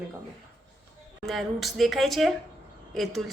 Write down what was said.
ગમે. ના રૂટ્સ દેખાય છે એ તુલસી.